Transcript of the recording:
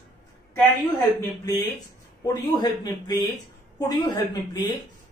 Can you help me please? Would you help me please? Could you help me please?